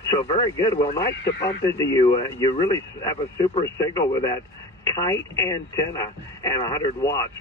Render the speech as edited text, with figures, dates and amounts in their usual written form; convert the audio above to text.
So very good. Well, nice to bump into you. You really have a super signal with that kite antenna and 100 watts.